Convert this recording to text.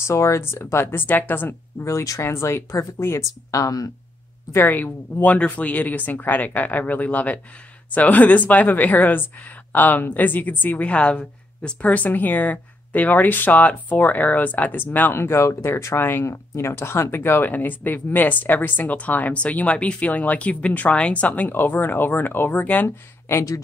Swords, but this deck doesn't really translate perfectly. It's very wonderfully idiosyncratic. I really love it. So this Five of Arrows, as you can see, we have this person here. They've already shot 4 arrows at this mountain goat. They're trying, you know, to hunt the goat, and they've missed every single time. So you might be feeling like you've been trying something over and over and over again, and you're